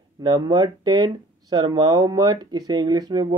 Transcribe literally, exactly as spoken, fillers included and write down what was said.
Number ten, शर्माओ मत, इसे English में।